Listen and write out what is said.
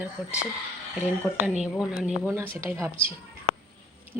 করছে, রেনকোটটা নেবো না নেবো না সেটাই ভাবছি।